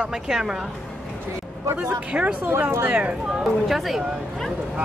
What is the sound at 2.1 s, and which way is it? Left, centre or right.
Speech, centre.